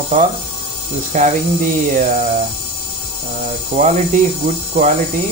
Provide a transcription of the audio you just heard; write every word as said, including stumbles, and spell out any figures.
Motor is having the uh, uh, quality, good quality.